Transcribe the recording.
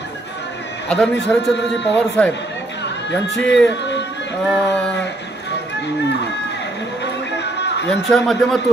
आदरणीय शरदचंद्रजी पवार साहेब यांच्या माध्यमातून.